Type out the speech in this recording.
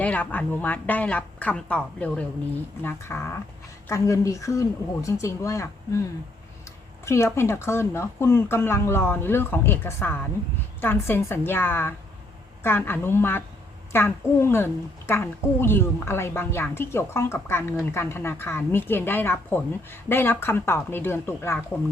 ได้รับอนุมัติได้รับคำตอบเร็วๆนี้นะคะการเงินดีขึ้น โอ้โห จริง ๆ ด้วยอ่ะ Three of Pentacles เนาะคุณกำลังรอในเรื่องของเอกสาร การเซ็นสัญญา การอนุมัติ การกู้เงิน การกู้ยืมอะไรบางอย่างที่เกี่ยวข้องกับการเงินการธนาคาร มีเกณฑ์ได้รับผล ได้รับคำตอบในเดือนตุลาคม